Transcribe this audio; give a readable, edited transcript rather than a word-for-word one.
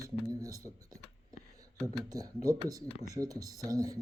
Мені виступити, зробити допис і поширити в соціальних.